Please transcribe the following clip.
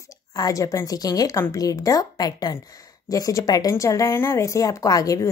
आज अपन सीखेंगे complete the pattern. जैसे जो पैटर्न चल रहा है ना, वैसे ही आपको आगे भी।